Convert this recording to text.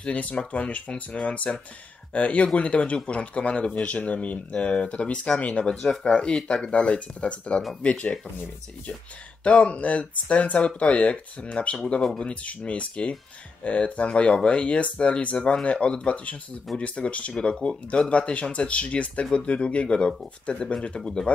Które nie są aktualnie już funkcjonujące. I ogólnie to będzie uporządkowane również zielonymi torowiskami, nowe drzewka i tak dalej, etc., etc. No wiecie, jak to mniej więcej idzie. To ten cały projekt na przebudowę obwodnicy śródmiejskiej tramwajowej jest realizowany od 2023 roku do 2032 roku. Wtedy będzie to budowa.